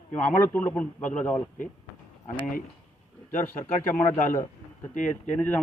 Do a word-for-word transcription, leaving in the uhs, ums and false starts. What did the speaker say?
किंवा आम्हाला तोंड पण बाजूला जावं लागते. आणि जर सरकारच्या मनात आलं तर ते त्याने जर.